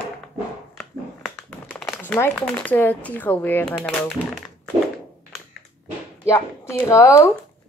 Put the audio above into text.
Volgens mij komt Tigo weer naar boven. Ja, Tigo.